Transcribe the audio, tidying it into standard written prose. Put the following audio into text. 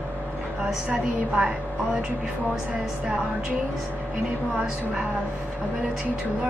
Study biology before says that our genes enable us to have ability to learn.